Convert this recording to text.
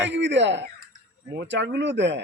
দেখবি দেখ, মোচাগুলো দেখ।